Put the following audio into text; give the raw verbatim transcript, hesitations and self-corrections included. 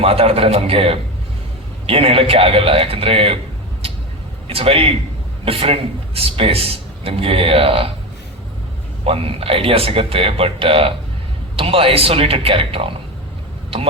ಮಾತಾಡಿದ್ರೆ ನನಗೆ ಏನು ಹೇಳಕ್ಕೆ ಆಗಲ್ಲ, ಯಾಕಂದ್ರೆ it's very different space. ನಿಮಗೆ ಒಂದು ಐಡಿಯಾ ಸಿಗತ್ತೆ, ಬಟ್ ತುಂಬಾ ಐಸೋಲೇಟೆಡ್ ಕ್ಯಾರೆಕ್ಟರ್ ಅವನು ತುಂಬಾ.